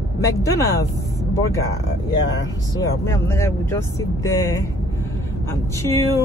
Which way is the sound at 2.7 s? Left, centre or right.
Centre.